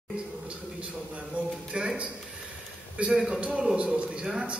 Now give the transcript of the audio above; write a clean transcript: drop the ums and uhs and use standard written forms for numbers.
Op het gebied van mobiliteit. We zijn een kantoorloze organisatie.